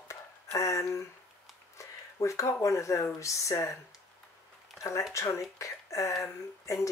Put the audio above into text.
We've got one of those electronic